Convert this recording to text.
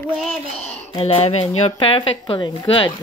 11. 11. You're perfect, Pauline. Good.